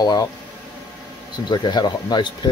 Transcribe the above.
Out. Seems like I had a nice